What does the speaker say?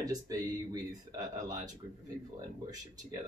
Just be with a larger group of people and worship together.